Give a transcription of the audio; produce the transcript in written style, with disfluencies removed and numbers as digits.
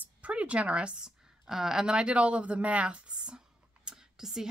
Pretty generous. And then I did all of the maths to see